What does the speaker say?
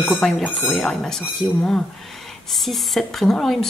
Mon copain il voulait retrouver, alors il m'a sorti au moins 6-7 prénoms. Alors il me